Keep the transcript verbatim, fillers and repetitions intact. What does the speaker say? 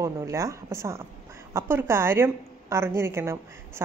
ഒന്നുമില്ല. അപ്പോൾ സാ അപ്പോൾ ഒരു കാര്യം അറിഞ്ഞിരിക്കണം.